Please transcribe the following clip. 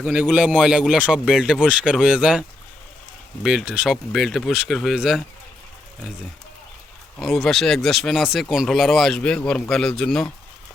এখন এগুলা ময়লাগুলা সব বেল্টে পরিষ্কার হয়ে যায়, সব বেল্টে পরিষ্কার হয়ে যায়। এই যে আমার ওই পাশে অ্যাডজাস্টমেন্ট আছে, কন্ট্রোলারও আসবে গরমকালের জন্য।